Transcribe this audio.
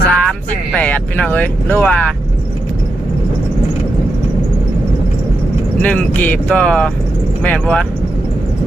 38 พี่น้องเอ้ย หรือว่า 1 กีบต่อ แม่นบ่วะ?